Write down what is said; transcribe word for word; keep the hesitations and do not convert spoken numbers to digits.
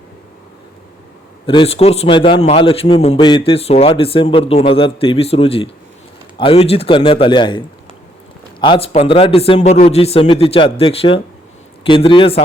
Racecourse मैदान, महालक्ष्मी, मुंबई येथे सोळा डिसेंबर दोन हजार तेवीस रोजी आयोजित करण्यात आले आहे. आज पंधरा डिसेंबर रोजी समितीचे अध्यक्ष, केंद्रीय सा.